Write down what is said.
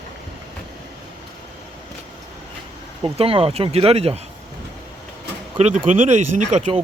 복당아, 좀 기다리자. 그래도 그늘에 있으니까 조금.